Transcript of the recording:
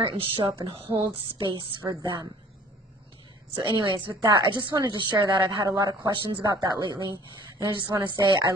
And show up and hold space for them. So anyways, with that, I just wanted to share that. I've had a lot of questions about that lately, and I just want to say I